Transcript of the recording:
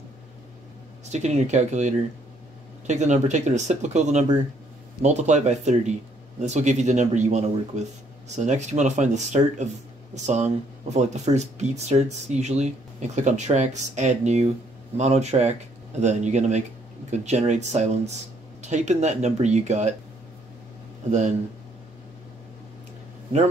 Stick it in your calculator, take the number, take the reciprocal of the number, multiply it by 30. And this will give you the number you want to work with. So next you want to find the start of the song, or for like the first beat starts usually, and click on tracks, add new, mono track, and then you're going to go generate silence. Type in that number you got, and then normally